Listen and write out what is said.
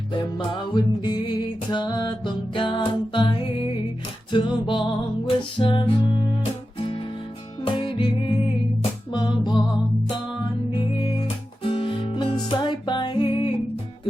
แต่มาวันนี้เธอต้องการไป เธอบอกว่าฉัน ไม่ดี มาบอกตอนนี้ มันสายไป